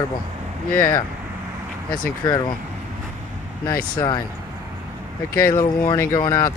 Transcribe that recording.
Yeah, that's incredible. Nice sign. Okay, little warning going out.